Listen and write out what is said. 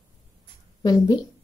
will be